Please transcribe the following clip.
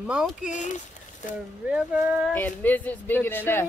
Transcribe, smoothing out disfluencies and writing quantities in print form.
Monkeys, the river, and lizards bigger than us.